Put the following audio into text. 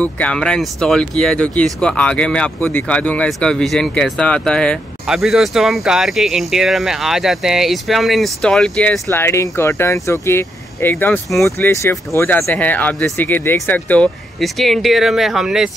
Camera install किया है, जो कि इसको आगे मैं आपको दिखा दूंगा इसका विजन कैसा आता है। अभी दोस्तों हम कार के इंटीरियर में आ जाते हैं। इस पर हमने इंस्टॉल किया है स्लाइडिंग कर्टन्स, जो कि एकदम स्मूथली शिफ्ट हो जाते हैं। आप जैसे कि देख सकते हो इसके इंटीरियर में हमने।